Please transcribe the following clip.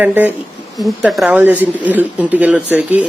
అంటే ఇంత ట్రావెల్ చేసి ఇంటికి వెళ్ళి వచ్చేసరికి.